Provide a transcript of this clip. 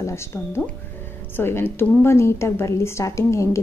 ಅಷ್ಟೊಂದು. ಸೊ ಇವನ್ ತುಂಬ ನೀಟಾಗಿ ಬರಲಿ, ಸ್ಟಾರ್ಟಿಂಗ್ ಹೆಂಗೆ.